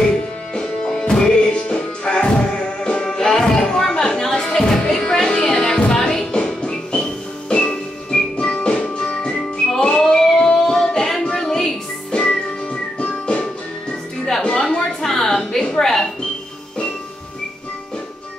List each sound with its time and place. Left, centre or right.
0.6 s music: centre
9.8 s child singing: centre
12.1 s music: left
14.4 s a sound: left